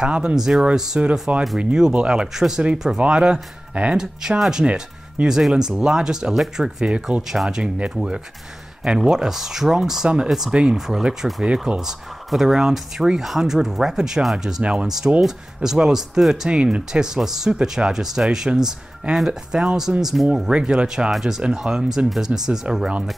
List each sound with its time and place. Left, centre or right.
0.1 s speech: right
1.3 s speech: right
1.6 s speech: centre
16.4 s speech: right